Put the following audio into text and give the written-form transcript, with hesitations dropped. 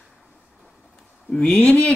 वीर्य.